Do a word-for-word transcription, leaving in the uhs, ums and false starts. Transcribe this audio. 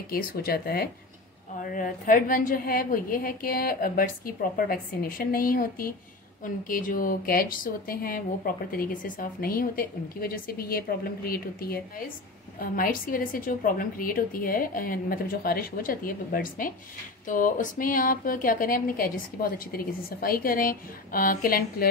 Case हो जाता है। और थर्ड वन जो है वो ये है कि बर्ड्स की प्रॉपर वैक्सीनेशन नहीं होती, उनके जो कैज्स होते हैं वो प्रॉपर तरीके से साफ़ नहीं होते, उनकी वजह से भी ये प्रॉब्लम क्रिएट होती है। माइट्स की वजह से जो प्रॉब्लम क्रिएट होती है, मतलब जो खारिश हो जाती है बर्ड्स में, तो उसमें आप क्या करें, अपने कैजेस की बहुत अच्छी तरीके से सफाई करें, किल एंड क्लियर।